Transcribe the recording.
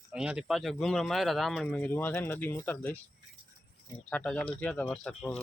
અહીંયાથી પાછો ઘુમરો માર્યા હતા આમણી. મેં કીધું છે ને નદીમાં ઉતારી દઈશ. છાંટા ચાલુ થયા હતા, વરસાદ થોડો.